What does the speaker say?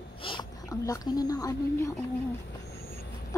Ang laki na ng ano niya, oh.